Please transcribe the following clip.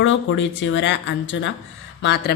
కుడి చివర అంచున మాత్రమే.